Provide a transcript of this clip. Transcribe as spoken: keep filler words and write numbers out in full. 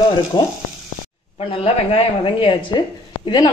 இருக்கும். இப்போ நல்லா வெங்காயம் வதங்கியாச்சு. இதை நம்ம